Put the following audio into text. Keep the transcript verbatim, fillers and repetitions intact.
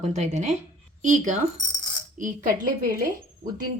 ಹಾಕೊತಾ ಇದ್ದೇನೆ. ಈಗ ಈ ಕಡಲೆಬೇಳೆ, ಉದ್ದಿನ.